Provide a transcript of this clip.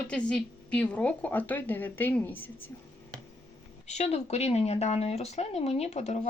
Протязі півроку, а то й 9 місяців. Щодо вкорінення даної рослини, мені подарував.